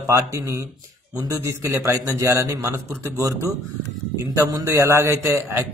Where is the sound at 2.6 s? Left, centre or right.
Right.